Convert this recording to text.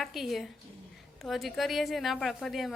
બાકી છે, તો હજી કરીએ છીએ ને આપણા ફરિયામાં.